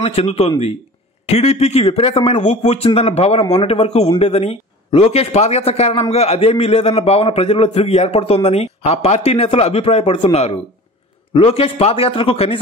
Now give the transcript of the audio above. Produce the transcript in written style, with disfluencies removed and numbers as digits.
చెందుతోంది. టీడీపీకి విపరీతమైన ఊపు వచ్చిందన్న భావన మొన్నటి వరకు ఉండేదని, లోకేష్ పాదయాత్ర కారణంగా అదేమీ లేదన్న భావన ప్రజల్లో తిరిగి ఏర్పడుతోందని ఆ పార్టీ నేతలు అభిప్రాయపడుతున్నారు. లోకేష్ పాదయాత్రకు కనీస